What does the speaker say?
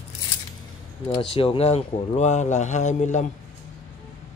Chiều ngang của loa là 25.